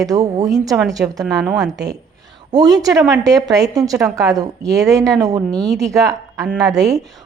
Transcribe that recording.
ఊహించమని చెబుతున్నాను అంతే. ఊహించడం అంటే ప్రయత్నించడం కాదు. ఏదైనా నువ్వు నీదిగా అన్నది.